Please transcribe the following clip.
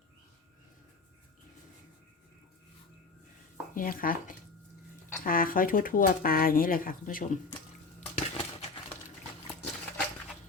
นี่นะคะ ทาเขาทั่วๆปลาอย่างนี้เลยค่ะคุณผู้ชม